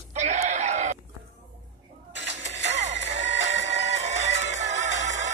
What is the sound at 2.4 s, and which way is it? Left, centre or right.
Music, right.